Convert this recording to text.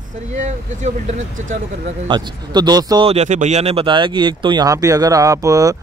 Sir ये किसी और बिल्डर ने चालू कर रखा है। अच्छा, तो दोस्तों जैसे भैया ने बताया कि एक तो यहाँ पे अगर आप